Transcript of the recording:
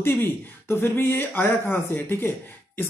भी तो फिर भी ये आया कहाँ से है, ठीक है।